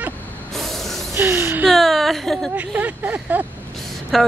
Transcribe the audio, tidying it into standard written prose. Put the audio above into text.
Oh.